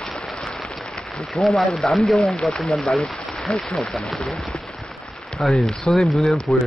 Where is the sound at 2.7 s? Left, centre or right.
Left.